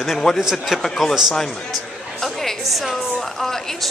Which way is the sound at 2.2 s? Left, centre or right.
Centre.